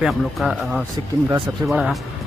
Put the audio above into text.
हम लोग का सिक्किम का सबसे बड़ा।